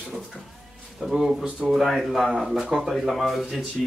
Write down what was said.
Środka. To był po prostu raj dla kota i dla małych dzieci.